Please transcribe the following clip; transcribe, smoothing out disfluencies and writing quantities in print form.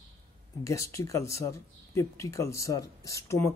Gastric ulcer, peptic ulcer, stomach.